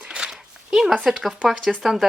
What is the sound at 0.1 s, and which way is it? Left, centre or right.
Dog, right.